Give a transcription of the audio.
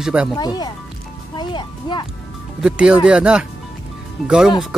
Khushi pai mok to. Etu tel dia na. Garu.